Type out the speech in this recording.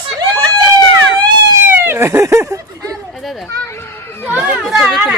দাদা।